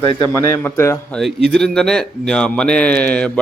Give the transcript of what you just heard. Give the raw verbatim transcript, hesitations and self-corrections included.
ಐತೆ ಮನೆ. ಮತ್ತೆ ಇದರಿಂದನೇ ಮನೆ.